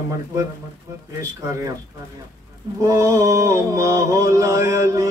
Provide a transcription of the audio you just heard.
منقبت پیش کر رہے ہیں۔ وہ مولا علی۔